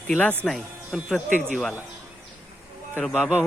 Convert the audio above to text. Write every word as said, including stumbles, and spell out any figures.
तिलाच नाही पण प्रत्येक जीवाला. तर बाबा.